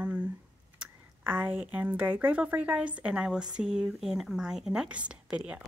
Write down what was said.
I am very grateful for you guys, and I will see you in my next video.